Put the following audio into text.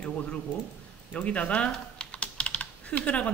요거 누르고 여기다가 흐흐라고.